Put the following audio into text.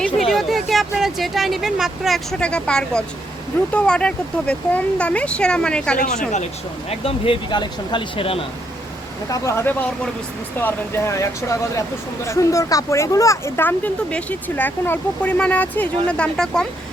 এই ভিডিও থেকে আপনারা যেটাই নেবেন মাত্র 100 টাকা পার গজ। দ্রুত অর্ডার করতে হবে, কম দামে সেরা মানের কালেকশন। কালেকশন একদম ভিআইপি কালেকশন, খালি সেরা না, মানে কাপড় হাতে পাওয়ার পরে বুঝতে পারবেন যে হ্যাঁ, 100 টাকা গজের এত সুন্দর সুন্দর কাপড়। এগুলো দাম কিন্তু বেশি ছিল, এখন অল্প পরিমাণে আছে, এই জন্য দামটা কম।